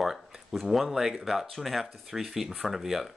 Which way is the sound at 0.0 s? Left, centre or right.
Centre.